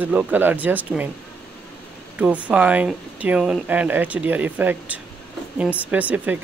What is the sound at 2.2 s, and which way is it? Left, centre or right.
Speech, centre.